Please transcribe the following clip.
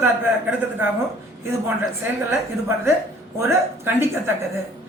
கெடுக்கிறதுக்காகவும் இது போன்ற செயல்களில் ஈடுபடுறது ஒரு கண்டிக்கத்தக்கது.